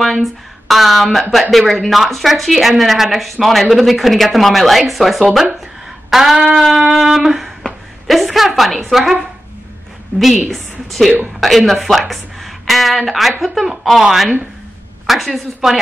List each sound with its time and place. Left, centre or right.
0.0 s speech: centre
10.1 s a woman's voice: centre